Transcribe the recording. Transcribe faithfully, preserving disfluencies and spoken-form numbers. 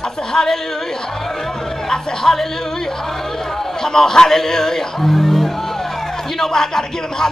I said hallelujah. I said hallelujah. Come on, hallelujah. You know why I gotta give him hallelujah?